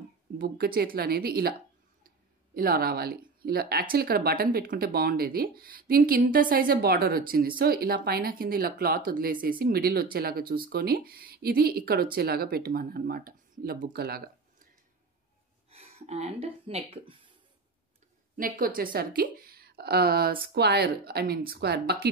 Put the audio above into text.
బుగ్గ చేతులు అనేది ఇలా ఇలా రావాలి. ఇలా యాక్చువల్ ఇక్కడ బటన్ పెట్టుకుంటే బాగుండేది. దీనికి ఇంత సైజే బార్డర్ వచ్చింది. సో ఇలా పైన కింద ఇలా క్లాత్ వదిలేసేసి మిడిల్ వచ్చేలాగా చూసుకొని ఇది ఇక్కడ వచ్చేలాగా పెట్టమని అనమాట, ఇలా బుగ్గలాగా. అండ్ నెక్ వచ్చేసరికి square, I mean square bucket.